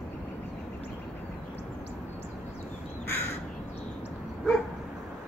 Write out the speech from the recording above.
(no speech)